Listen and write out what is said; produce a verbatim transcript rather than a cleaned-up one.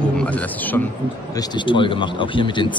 Oben. Also das ist schon richtig toll gemacht. Auch hier mit den